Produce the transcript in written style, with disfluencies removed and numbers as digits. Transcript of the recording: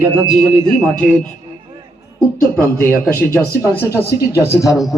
জ্বালিয়ে দিই মাঠের উত্তর প্রান্তে আকাশের জার্সি ম্যানচেস্টার সিটির জার্সি ধারণ।